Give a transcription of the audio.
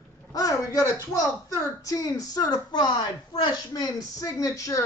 All right, we've got a 12-13 certified freshman signature.